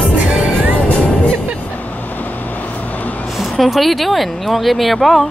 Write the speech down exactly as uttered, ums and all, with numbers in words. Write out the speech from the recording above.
What are you doing? You won't give me your ball.